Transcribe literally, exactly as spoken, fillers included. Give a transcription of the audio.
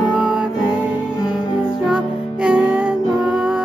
Your faith is strong and